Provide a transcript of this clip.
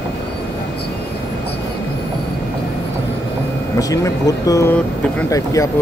Machine में बहुत different type की आप।